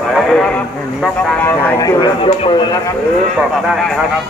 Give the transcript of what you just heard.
ต้องการมอเตอร์ไซค์คิวยกมือครับหรือบอกได้นะครับ